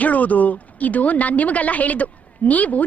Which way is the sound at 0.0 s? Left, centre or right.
Left.